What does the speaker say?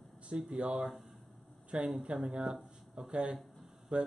CPR training coming up, okay? But